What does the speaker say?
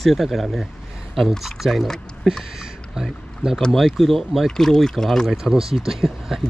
れたからね。ちっちゃいの。はい。なんかマイクロオイカは案外楽しいという。はい。